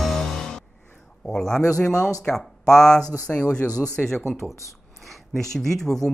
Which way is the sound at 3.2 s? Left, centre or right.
Left.